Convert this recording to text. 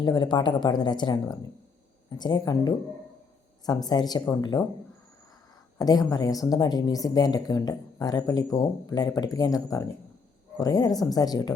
നല്ലപോലെ പാട്ടൊക്കെ പാടുന്നൊരു അച്ഛനാണെന്ന് പറഞ്ഞു. അച്ഛനെ കണ്ടു സംസാരിച്ചപ്പോൾ ഉണ്ടല്ലോ, അദ്ദേഹം പറയുക സ്വന്തമായിട്ടൊരു മ്യൂസിക് ബാൻഡൊക്കെ ഉണ്ട്, പാറേപ്പള്ളി പോവും പിള്ളേരെ പഠിപ്പിക്കാമെന്നൊക്കെ പറഞ്ഞു. കുറേ നേരം സംസാരിച്ചു കേട്ടോ.